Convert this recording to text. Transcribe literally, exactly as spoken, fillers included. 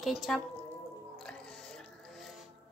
Kecap.